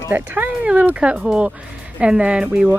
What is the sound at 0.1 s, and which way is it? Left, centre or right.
Speech, right.